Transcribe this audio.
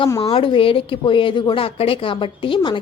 మాడు వేడెక్కిపోయేది కూడా అక్కడే కాబట్టి మనకి.